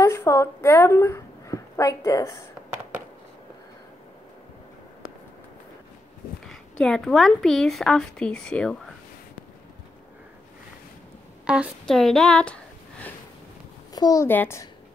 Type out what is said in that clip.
Just fold them like this. Get one piece of tissue. After that, fold it.